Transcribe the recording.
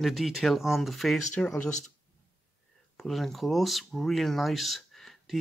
The detail on the face there, I'll just put it in close. Real nice.